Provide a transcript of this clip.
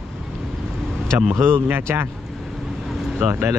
Trầm Hương Nha Trang. Rồi đây là.